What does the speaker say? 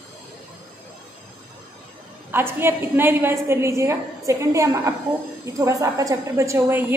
आज के लिए आप इतना ही रिवाइज कर लीजिएगा। सेकेंड डे हम आपको ये थोड़ा सा आपका चैप्टर बचा हुआ है ये।